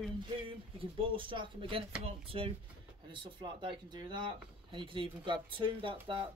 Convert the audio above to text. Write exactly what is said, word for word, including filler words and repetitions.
Boom, boom. You can ball strike them again if you want to, and stuff like that. You can do that, and you can even grab two like that.